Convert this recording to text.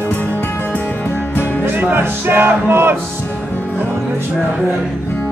Wenn ich mal sterben muss und nicht mehr bin.